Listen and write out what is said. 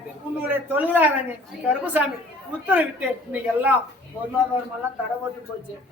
உன்னுடைய தொழிலாளி கருப்பசாமி உத்தரவிட்டு இன்னைக்கு எல்லாம் பொருளாதாரம் எல்லாம் தடைபட்டு போச்சு.